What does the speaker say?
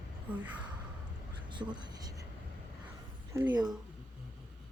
어휴, 쓰고 다니시네. 찰리야.